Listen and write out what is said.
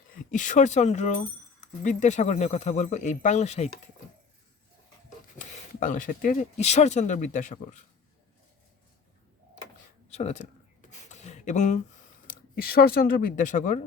ঈশ্বরচন্দ্র বিদ্যাসাগর নিয়ে কথা বলবো এই বাংলা সাহিত্যে। বাংলা সাহিত্যের ঈশ্বরচন্দ্র বিদ্যাসাগর শুনেছেন, এবং ঈশ্বরচন্দ্র বিদ্যাসাগর।